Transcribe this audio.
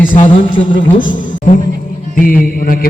সাধন চন্দ্র ঘোষ ফুল দিয়ে ওনাকে।